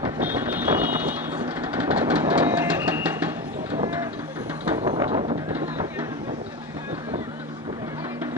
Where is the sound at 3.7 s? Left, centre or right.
Centre.